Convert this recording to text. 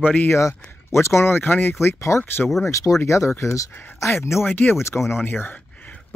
Everybody, what's going on at Conneaut Lake Park? So we're going to explore together because I have no idea what's going on here.